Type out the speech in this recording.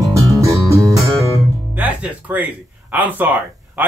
That's just crazy. I'm sorry.